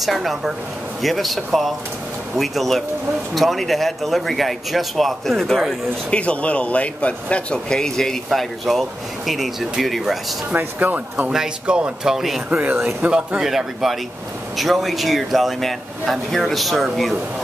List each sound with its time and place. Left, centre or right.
0.0 s speech: centre
6.0 s speech: centre
10.5 s speech: right
11.3 s speech: centre
13.0 s speech: centre
13.4 s speech: centre